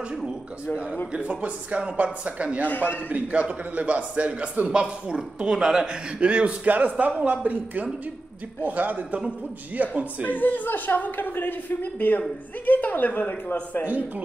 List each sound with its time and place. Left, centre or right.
1.1 s a man's voice: right
2.7 s speech: left
3.1 s a man's voice: right
10.2 s speech: left
13.8 s a man's voice: right